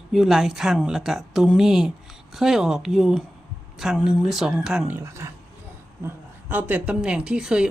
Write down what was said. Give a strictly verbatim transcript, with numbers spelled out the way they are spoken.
อยู่หลายครั้งแล้วก็ตรงนี้เคยออกอยู่ ครั้งหนึ่งหรือสองครั้งนี่แหละค่ะ เนาะเอาแต่ตำแหน่งที่เคย